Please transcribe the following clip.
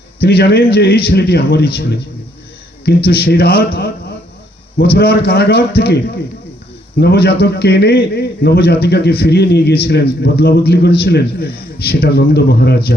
তিনি জানেন যে এই ছেলেটি আমারই ছেলে। কিন্তু সেই রাত মথুরার কারাগার থেকে নবজাতককে এনে নবজাতিকাকে ফিরিয়ে নিয়ে গিয়েছিলেন, বদলাবদলি করেছিলেন, সেটা নন্দ মহারাজ।